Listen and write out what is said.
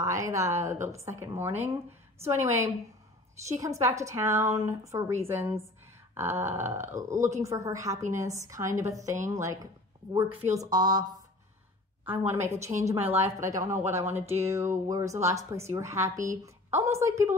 The second morning. So anyway, she comes back to town for reasons, looking for her happiness, kind of a thing, like work feels off. I want to make a change in my life, but I don't know what I want to do. Where was the last place you were happy? Almost like people